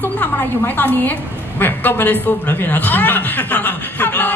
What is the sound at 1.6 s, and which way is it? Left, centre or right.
Speech, left.